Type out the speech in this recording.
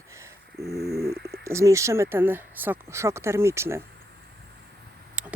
Zmniejszymy ten szok termiczny.